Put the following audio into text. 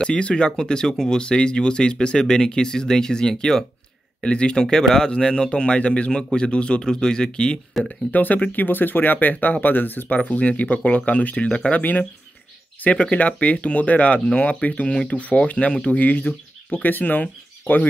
Se isso já aconteceu com vocês, de vocês perceberem que esses dentezinhos aqui, ó, eles estão quebrados, né? Não estão mais a mesma coisa dos outros dois aqui. Então sempre que vocês forem apertar, rapaziada, esses parafusinhos aqui para colocar nos trilhos da carabina, sempre aquele aperto moderado, não um aperto muito forte, né? Muito rígido, porque senão corre o